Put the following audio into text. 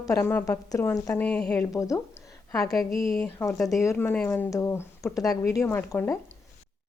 ಪರಮ ಭಕ್ತರು ಅಂತಲೇ ಹೇಳ್ಬೋದು. ಹಾಗಾಗಿ ಅವ್ರದ್ದು ದೇವ್ರ ಮನೆ ಒಂದು ಪುಟ್ಟದಾಗಿ ವೀಡಿಯೋ ಮಾಡಿಕೊಂಡೆ.